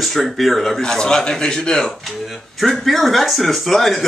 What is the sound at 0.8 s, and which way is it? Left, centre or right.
Speech, centre.